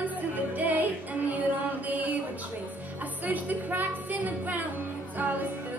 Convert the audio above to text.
To the day and you don't leave a trace. I search the cracks in the ground, it's always.